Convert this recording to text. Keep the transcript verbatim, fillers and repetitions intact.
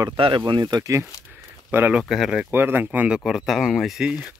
Cortar es bonito aquí, para los que se recuerdan cuando cortaban maicillo.